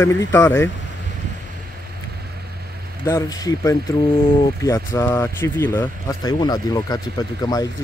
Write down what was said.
Militare, dar și pentru piața civilă. Asta e una din locații, pentru că mai există.